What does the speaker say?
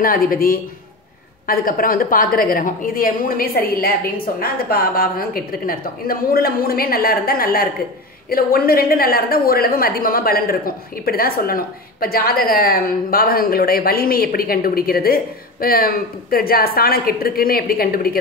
லக்னாதிபதி, அதுக்கப்புறம் வந்து பாக்குற கிரகம், இது மூணுமே சரியில்லை அப்படின்னு சொன்னால் அந்த பாவகம் கெட்டிருக்குன்னு அர்த்தம். இந்த மூணுல மூணுமே நல்லா இருந்தால் நல்லா இருக்கு, இதில் 1 2 நல்லா இருந்தால் ஓரளவு மத்தியமமாக பலன் இருக்கும். இப்படி தான் சொல்லணும். இப்போ ஜாதக பாவகங்களுடைய வலிமை எப்படி கண்டுபிடிக்கிறது, ஸ்தானம் கெட்டிருக்குன்னு எப்படி கண்டுபிடிக்கிறது.